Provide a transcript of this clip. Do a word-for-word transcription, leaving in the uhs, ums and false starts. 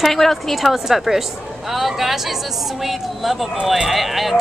Trang, what else can you tell us about Bruce? Oh gosh, he's a sweet lover boy. I, I